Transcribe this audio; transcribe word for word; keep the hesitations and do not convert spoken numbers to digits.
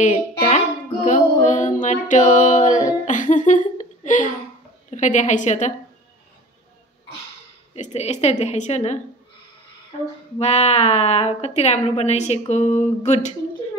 गोल मटोल। खै देखाइस्यो त, यस्तो यस्तै देखाइस्यो न। वा, कति राम्रो बनाइसकेको, गुड।